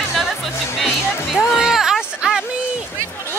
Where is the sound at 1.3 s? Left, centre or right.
Centre.